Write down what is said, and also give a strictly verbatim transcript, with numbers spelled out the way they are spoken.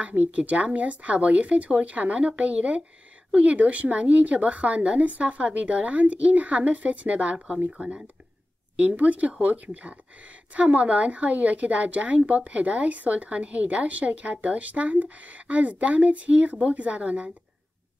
فهمید که جمعی از طوایف ترکمن و غیره روی دشمنی که با خاندان صفوی دارند این همه فتنه برپا می کنند. این بود که حکم کرد تمام آنهایی را که در جنگ با پدرش سلطان حیدر شرکت داشتند از دم تیغ بگذرانند.